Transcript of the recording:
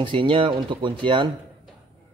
Fungsinya untuk kuncian.